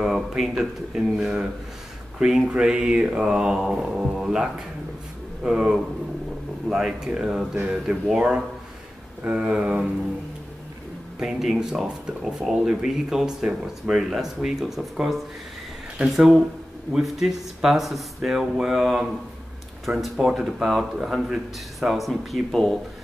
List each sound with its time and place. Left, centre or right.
0.0 s speech: centre
7.5 s speech: right
11.1 s speech: centre